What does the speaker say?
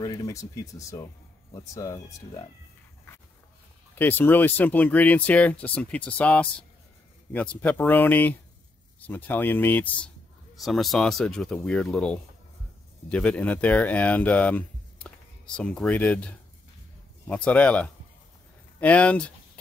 Ready to make some pizzas, so let's do that. Okay, some really simple ingredients here. Just some pizza sauce. You got some pepperoni, some Italian meats, summer sausage with a weird little divot in it there, and some grated mozzarella. And